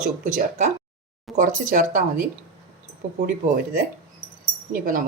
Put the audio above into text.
ഉപ്പ് ചേർക്കാം. കുറച്ച് ചേർത്താൽ മതി, ഉപ്പ് കൂടി പോകരുത്. ഇനിയിപ്പോൾ നമുക്ക്